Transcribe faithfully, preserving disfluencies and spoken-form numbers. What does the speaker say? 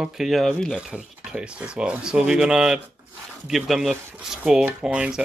Okay, yeah, we let her taste as well. So we're gonna give them the score points.